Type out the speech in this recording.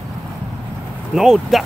No,